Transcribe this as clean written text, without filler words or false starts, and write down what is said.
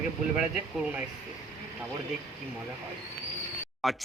বলে বেড়াচ্ছে করোনা এসছে, তারপর দেখ কি মজা হয়।